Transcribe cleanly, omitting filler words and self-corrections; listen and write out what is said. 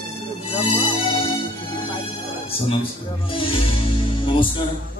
Sir, ନମସ୍କାର। ନମସ୍କାର।